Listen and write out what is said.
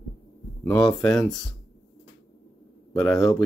No offense, but I hope we